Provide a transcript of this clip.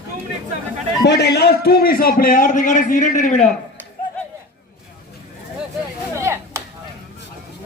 But last 2 minutes of play. ஆட்டத்தின் கடைசி 2 நிமிடம்.